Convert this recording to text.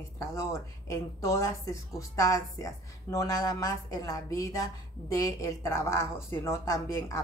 Administrador en todas circunstancias, no nada más en la vida del trabajo, sino también.